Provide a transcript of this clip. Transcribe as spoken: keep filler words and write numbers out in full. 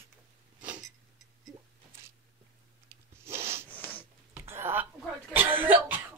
I'm going to get more milk.